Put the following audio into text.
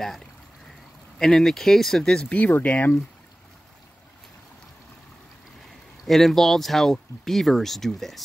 That. And in the case of this beaver dam, it involves how beavers do this.